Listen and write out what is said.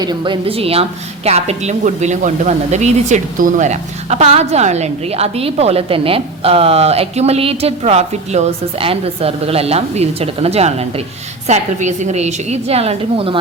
വരുമ്പോൾ എന്ത് ചെയ്യാം? ക്യാപിറ്റലും ഗുഡ്വില്ലും കൊണ്ടുവന്നത് വീതിച്ചെടുത്തു എന്ന് വരാം. അപ്പോൾ ആ ജേണൽ എൻട്രി അതേപോലെ തന്നെ accumulated profit, losses and റിസർവുകളെല്ലാം വീതിച്ചെടുക്കുന്ന journal entry, sacrificing ratio. ഈ ജേണൽ എൻട്രി 3.